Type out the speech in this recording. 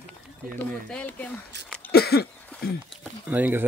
Y como usted el que... No hay que.